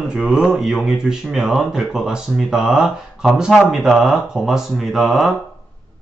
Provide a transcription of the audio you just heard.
주 이용해 주시면 될 것 같습니다. 감사합니다. 고맙습니다.